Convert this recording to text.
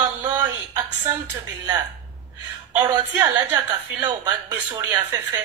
Wallahi aksamtu billah, ọ̀rọ̀ tí Alájà Kàfílà ò bá gbé sórí afẹ́fẹ́.